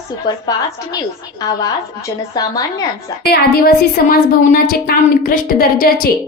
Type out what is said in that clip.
Superfast news, आवाज जनसामान्यांचा. ते आदिवासी समाज भवनाचे काम निकृष्ट दर्जाचे.